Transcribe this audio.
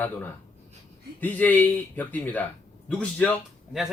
마라도나 DJ 벽디입니다. 누구시죠? 안녕하세요.